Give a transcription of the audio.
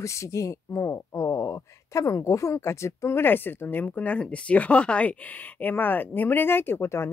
不思議、もう、多分5分か10分ぐらいすると眠くなるんですよ。はい。まあ、眠れないということは